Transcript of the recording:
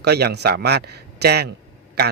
ก็ยังสามารถแจ้ง